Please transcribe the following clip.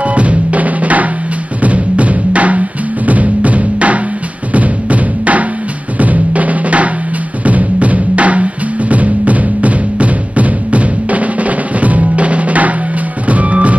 (no speech)